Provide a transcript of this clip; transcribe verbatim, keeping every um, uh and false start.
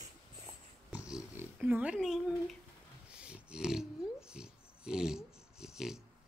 Morning.